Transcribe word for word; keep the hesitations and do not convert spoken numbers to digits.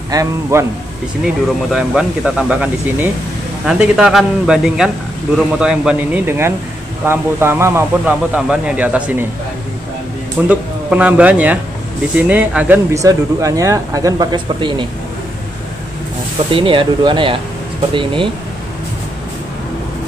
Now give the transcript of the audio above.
M satu. Di sini Duromoto M satu kita tambahkan di sini. Nanti kita akan bandingkan Duromoto M satu ini dengan lampu utama maupun lampu tambahan yang di atas ini. Untuk penambahannya di sini agan bisa dudukannya agan pakai seperti ini. Nah, seperti ini ya dudukannya ya, seperti ini.